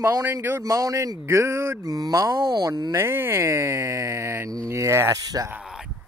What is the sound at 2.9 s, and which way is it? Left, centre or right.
Speech, right.